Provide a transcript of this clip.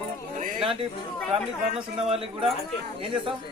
ఇలాంటి family problems ఉన్న వాళ్ళకి కూడా ఏం చేస్తాం?